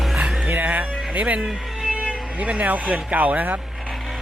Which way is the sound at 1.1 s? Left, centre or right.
Right.